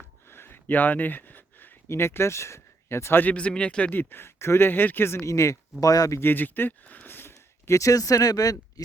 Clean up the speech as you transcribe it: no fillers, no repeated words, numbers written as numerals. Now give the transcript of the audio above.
Yani inekler, yani sadece bizim inekler değil, köyde herkesin ineği bayağı bir gecikti. Geçen sene ben